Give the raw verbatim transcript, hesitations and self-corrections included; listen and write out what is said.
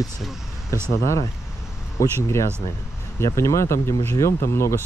Краснодара очень грязные. Я понимаю, там, где мы живем, там много.